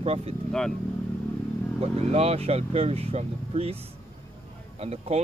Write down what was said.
Prophet. Gone. But the law shall perish from the priests, and the